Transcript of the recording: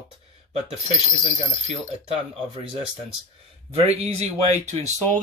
but the fish isn't going to feel a ton of resistance. Very easy way to install.